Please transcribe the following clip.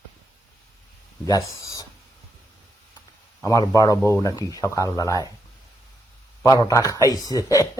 Gas. আমার বড় বউ নাকি সকালবেলায় পরোটা খাইছে।